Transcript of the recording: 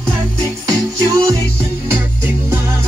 Perfect situation, perfect love.